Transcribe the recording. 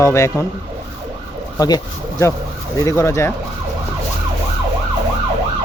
হবে এখন। ওকে, যাও, রেডি করা যায়।